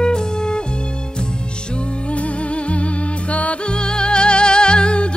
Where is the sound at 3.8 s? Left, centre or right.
Left.